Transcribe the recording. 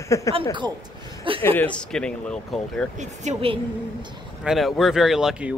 I'm cold. It is getting a little cold here. It's the wind. I know. We're very lucky.